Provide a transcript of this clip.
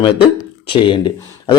అయితే చేయండి. అదే.